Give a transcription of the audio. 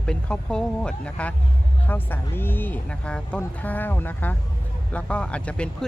เป็นข้าวโพดนะคะข้าวสาลี่นะคะ ต้นข้าวนะคะ แล้วก็อาจจะเป็นพืช